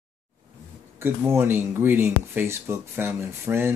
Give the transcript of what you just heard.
Good morning, greeting, Facebook family and friends.